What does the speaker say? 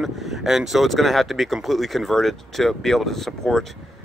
And so it's going to have to be completely converted to be able to support